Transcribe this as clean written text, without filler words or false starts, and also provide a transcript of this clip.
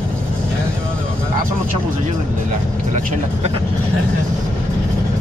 Ya llevaba de bajada. Ah, son los chavos de ayer de la chela.